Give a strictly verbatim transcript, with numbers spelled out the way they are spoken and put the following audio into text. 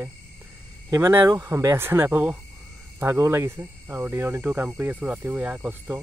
সিমানে আৰু, বেয়া চেয়া নাপাব, ভাগৰো লাগিছে আৰু দিনৰ দিনটো কাম কৰি আছোঁ, ৰাতিও এয়া কষ্ট।